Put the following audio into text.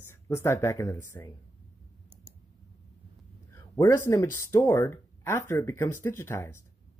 Let's dive back into this thing. Where is an image stored after it becomes digitized?